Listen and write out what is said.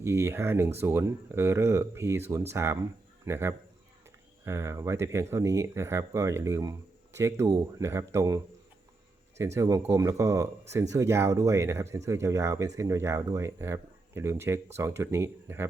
E510 Error P03 นะครับ ไว้แต่เพียงเท่านี้นะครับ ก็อย่าลืมเช็คดูนะครับ ตรง เซ็นเซอร์วงกลมแล้วก็เซ็นเซอร์ยาวด้วยนะครับ เซ็นเซอร์ยาวๆเป็นเส้นยาวๆด้วยนะครับ อย่าลืมเช็ค 2 จุดนี้นะครับ